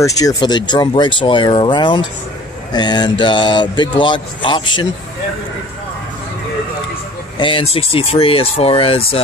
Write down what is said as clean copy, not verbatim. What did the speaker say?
First year for the drum brakes while you're around, and big block option, and 63 as far as.